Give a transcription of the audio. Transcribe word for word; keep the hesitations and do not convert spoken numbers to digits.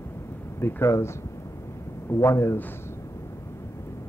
Because one is